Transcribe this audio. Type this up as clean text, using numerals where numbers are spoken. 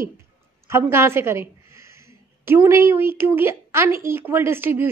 हम कहाँ से करें? क्यों नहीं हुई? क्योंकि अनईक्वल डिस्ट्रीब्यूशन।